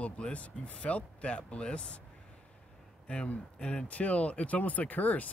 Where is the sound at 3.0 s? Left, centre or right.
Left.